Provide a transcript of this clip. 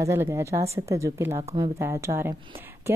लगाया जा सकता है, जो कि लाखों में बताया जा रहा है। क्या?